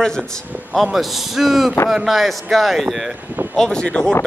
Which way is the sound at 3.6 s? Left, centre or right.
Centre.